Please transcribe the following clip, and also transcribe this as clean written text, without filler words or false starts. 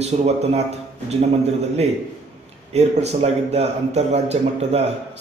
ಸುವ್ರತನಾಥ್ ಜಿನಮಂದಿರದಲ್ಲಿ ಏರ್ಪಡಿಸಲಾಗಿದ್ದ ಅಂತಾರಾಜ್ಯ ಮಟ್ಟದ.